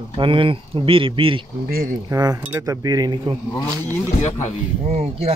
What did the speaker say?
Biri biri. Mbili. Ah, leta biri niko. Ngoma yindi gira kabiri. Gira.